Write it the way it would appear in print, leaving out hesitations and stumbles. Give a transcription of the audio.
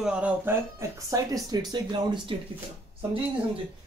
आ रहा होता है एक्साइटेड स्टेट से ग्राउंड स्टेट की तरफ, समझे नहीं समझे?